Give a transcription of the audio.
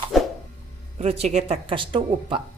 ರುಚಿಗೆ ತಕ್ಕಷ್ಟು ಉಪ್ಪು.